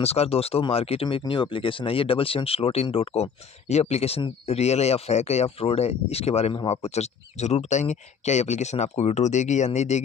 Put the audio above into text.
नमस्कार दोस्तों, मार्केट में एक न्यू एप्लीकेशन आई है 77slotin.com। ये एप्लीकेशन रियल है या फेक है या फ्रॉड है, इसके बारे में हम आपको जरूर बताएंगे। क्या ये एप्लीकेशन आपको विड्रॉ देगी या नहीं देगी।